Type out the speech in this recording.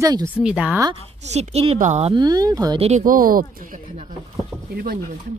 굉장히 좋습니다. 11번 보여드리고 1번, 2번, 3번.